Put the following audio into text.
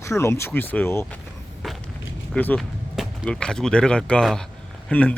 흘러 넘치고 있어요. 그래서 이걸 가지고 내려갈까 했는데.